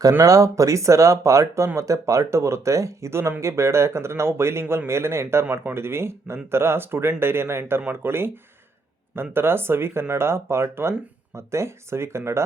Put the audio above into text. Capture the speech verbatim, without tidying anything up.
ಕನ್ನಡ ಪರಿಸರ part one ಮತ್ತು part two ಬರುತ್ತೆ. ಇದು ನಮಗೆ ಬೇಡ, ಯಾಕಂದರೆ ನಾವು ಬೈಲಿಂಗ್ವಲ್ ಮೇಲೇ ಎಂಟರ್ ಮಾಡ್ಕೊಂಡಿದ್ದೀವಿ. ನಂತರ ಸ್ಟೂಡೆಂಟ್ ಡೈರಿಯನ್ನು ಎಂಟರ್ ಮಾಡ್ಕೊಳ್ಳಿ. ನಂತರ ಸವಿ ಕನ್ನಡ ಪಾರ್ಟ್ ಒನ್ ಮತ್ತು ಸವಿ ಕನ್ನಡ.